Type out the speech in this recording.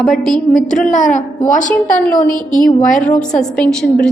కాబట్టి మిత్రులారా, వాషింగ్టన్లోని ఈ wire rope suspension bridge.